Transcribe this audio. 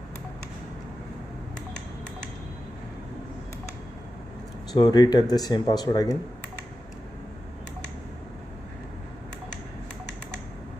So retype the same password again.